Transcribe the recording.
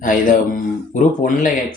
இதை குரூப் 1ல்.